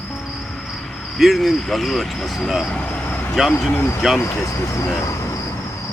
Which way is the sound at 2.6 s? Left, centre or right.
Centre.